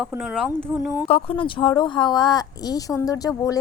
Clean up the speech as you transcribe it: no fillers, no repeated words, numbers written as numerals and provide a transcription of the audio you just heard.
কখনো রংধনু, কখনো ঝড়ো হাওয়া, এই সৌন্দর্য বলে।